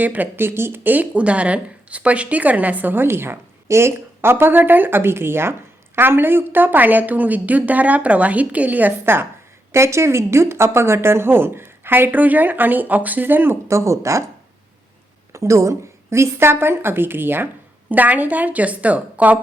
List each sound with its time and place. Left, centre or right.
0.0 s speech: right
9.7 s speech: right
13.7 s speech: right
15.3 s a woman's voice: right